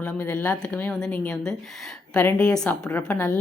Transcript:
இது எல்லாத்துக்குமே வந்து நீங்கள் வந்து பிரண்டையை சாப்பிட்றப்ப நல்ல.